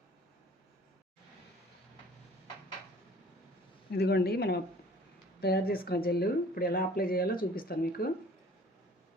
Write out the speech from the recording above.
ఇదిగోండి మనం తయారు చేసుకున్న జెల్లు ఇప్పుడు ఎలా అప్లై చేయాలో చూపిస్తాను మీకు.